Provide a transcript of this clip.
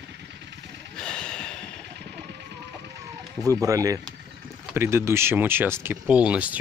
Выбрали в предыдущем участке полностью.